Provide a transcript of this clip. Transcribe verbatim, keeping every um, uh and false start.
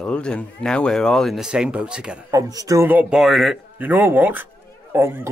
And now we're all in the same boat together. I'm still not buying it. You know what? I'm